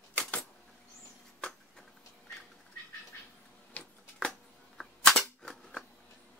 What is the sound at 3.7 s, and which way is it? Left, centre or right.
Cap gun, centre.